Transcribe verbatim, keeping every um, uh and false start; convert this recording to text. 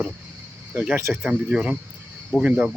Gerçekten biliyorum. Bugün de.